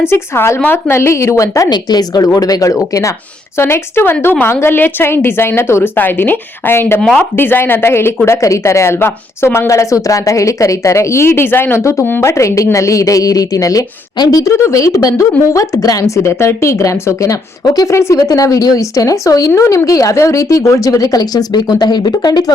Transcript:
6 hallmark ನಲ್ಲಿ ಇರುವಂತ ನೆಕ್ಲೆಸ್ಗಳು, ಒಡವೆಗಳು, ಓಕೆನಾ? ಸೊ ನೆಕ್ಸ್ಟ್ ಒಂದು ಮಾಂಗಲ್ಯ ಚೈನ್ ಡಿಸೈನ್ ನ ತೋರಿಸ್ತಾ ಇದ್ದೀನಿ. And mop design ಅಂತ ಹೇಳಿ ಕೂಡ ಕರೀತಾರೆ ಅಲ್ವಾ? ಸೊ ಮಂಗಳಸೂತ್ರ ಅಂತ ಹೇಳಿ ಕರೀತಾರೆ. ಈ ಡಿಸೈನ್ ಅಂತೂ ತುಂಬಾ ಟ್ರೆಂಡಿಂಗ್ ನಲ್ಲಿ ಇದೆ ಈ ರೀತಿನಲ್ಲಿ. ಅಂಡ್ ಇದ್ರದ್ದು ವೆಯ್ಟ್ ಬಂದು 30 ಗ್ರಾಮ್ಸ್ ಇದೆ, 30 ಗ್ರಾಮ್ಸ್, ಓಕೆನಾ? ಓಕೆ ಫ್ರೆಂಡ್ಸ್, ಇವತ್ತಿನ ವಿಡಿಯೋ ಇಷ್ಟೇನೆ. ಸೊ ಇನ್ನೂ ನಿಮ್ಗೆ ಯಾವ್ಯಾವ ರೀತಿ gold jewellery collections ಬೇಕು ಅಂತ ಹೇಳ್ಬಿಟ್ಟು ಖಂಡಿತವಾಗ್ಲೂ.